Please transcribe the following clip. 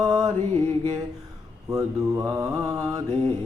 ವಧುವಾದೆ.